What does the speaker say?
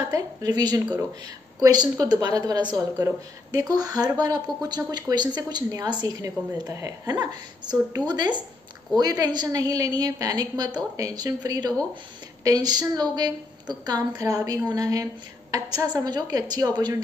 आता है, रिवीजन करो, क्वेश्चन को दोबारा दोबारा सॉल्व करो। देखो हर बार आपको कुछ ना कुछ क्वेश्चन से कुछ नया सीखने को मिलता है, है ना। सो do this, कोई टेंशन नहीं लेनी है, पैनिक मत हो, टेंशन फ्री रहो। टेंशन लोगे तो काम खराब ही होना है। अच्छा समझो कि अच्छी अपॉर्चुनिटी।